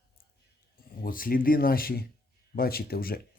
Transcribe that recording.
От сліди наші, бачите, вже.